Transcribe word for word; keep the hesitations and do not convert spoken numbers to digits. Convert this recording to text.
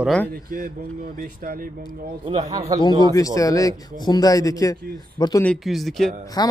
A? Bongo beshtalik, Bongo oltitalik. Uni har xil Bongo beshtalik, Hyundai'niki, bir tonna ikki yuzniki. Hamma.